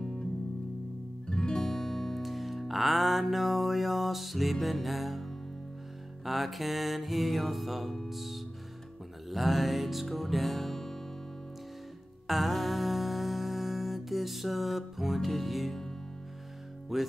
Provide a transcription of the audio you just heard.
I know you're sleeping now. I can hear your thoughts when the lights go down. I disappointed you with